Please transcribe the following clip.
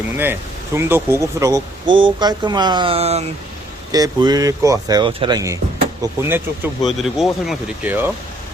때문에 좀 더 고급스럽고 깔끔하게 보일 것 같아요, 차량이. 본넷 쪽 좀 보여드리고 설명드릴게요.